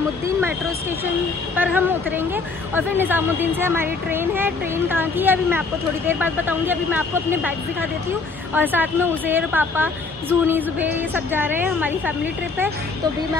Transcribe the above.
Nizamuddin metro station पर हम उतरेंगे और फिर निज़ामुद्दीन से हमारी ट्रेन है। ट्रेन कहाँ की है अभी मैं आपको थोड़ी देर बाद बताऊंगी। अभी मैं आपको अपने बैग दिखा देती हूँ और साथ में उज़ैर, पापा, जूनी, जुबैर ये सब जा रहे हैं। हमारी फैमिली ट्रिप है तो भी मैं